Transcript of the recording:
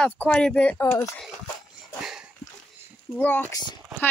Have quite a bit of rocks. Hi.